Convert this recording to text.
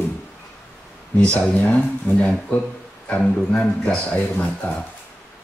Misalnya menyangkut kandungan gas air mata.